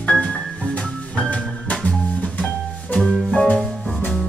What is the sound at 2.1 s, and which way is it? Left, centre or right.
Music, left.